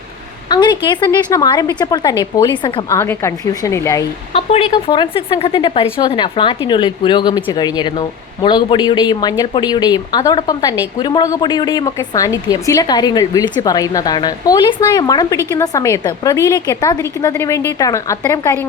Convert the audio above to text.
അങ്ങനെ കേസന്വേഷണം ആരംഭിച്ചപ്പോൾ തന്നെ പോലീസ് സംഘം ആകെ കൺഫ്യൂഷനിലായി. അപ്പോഴേക്കും ഫോറൻസിക് സംഘത്തിന്റെ പരിശോധന ഫ്ളാറ്റിനുള്ളിൽ പുരോഗമിച്ചു കഴിഞ്ഞിരുന്നു. മുളക് പൊടിയുടെയും മഞ്ഞൾപ്പൊടിയുടെയും അതോടൊപ്പം തന്നെ കുരുമുളക് പൊടിയുടെയും ഒക്കെ സാന്നിധ്യം ചില കാര്യങ്ങൾ വിളിച്ചു പറയുന്നതാണ്. പോലീസ് നായ മണം പിടിക്കുന്ന സമയത്ത് പ്രതിയിലേക്ക് എത്താതിരിക്കുന്നതിന് വേണ്ടിയിട്ടാണ് അത്തരം കാര്യങ്ങൾ.